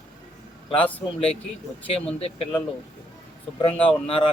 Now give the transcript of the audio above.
Class రూమ్లోకి వచ్చే ముందే పిల్లలు శుభ్రంగా ఉన్నారా?